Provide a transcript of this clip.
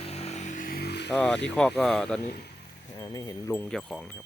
ก็ที่คอกก็ตอนนี้ ไม่เห็นลุงเจ้าของนะครับ